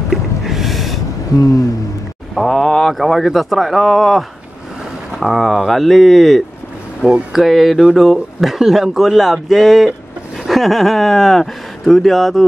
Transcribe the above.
Kawan kita strike dah. Khalid. Bukai duduk dalam kolam, cik. Tu dia tu.